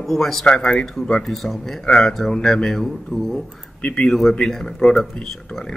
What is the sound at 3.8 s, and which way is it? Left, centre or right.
Speech, left.